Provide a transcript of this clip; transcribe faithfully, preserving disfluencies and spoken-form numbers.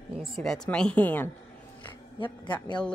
You can see that's my hand. Yep, got me a little.